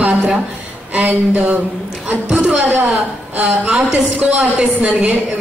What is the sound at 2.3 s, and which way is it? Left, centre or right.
Speech, right.